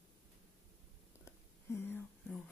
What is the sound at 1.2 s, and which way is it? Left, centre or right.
Whispering, centre.